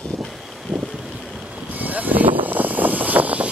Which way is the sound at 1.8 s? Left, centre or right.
Right.